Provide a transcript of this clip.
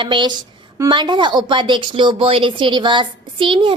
రమేష్, మండల ఉపాధ్యక్షులు బోయిని శ్రీనివాస్, సీనియర్.